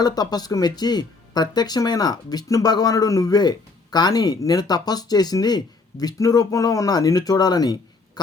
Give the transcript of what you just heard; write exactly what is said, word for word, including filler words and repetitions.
తపస్సుకు మెచ్చి ప్రత్యక్షమైన విష్ణు భగవానుడు నువ్వే. కానీ నేను తపస్సు చేసింది విష్ణు రూపంలో ఉన్న నిన్ను చూడాలని.